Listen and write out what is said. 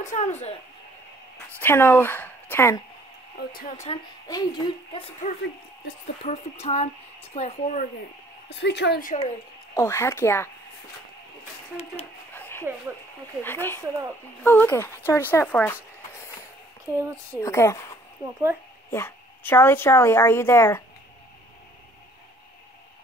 What time is it? It's 10:10. Oh, 10:10. Hey, dude, that's the perfect time to play a horror game. Let's play Charlie Charlie. Oh, heck yeah. It's 10:10. Okay, look. Okay, we got set up. Oh, look it. It's already set up for us. Okay, let's see. Okay. You wanna play? Yeah. Charlie, Charlie, are you there?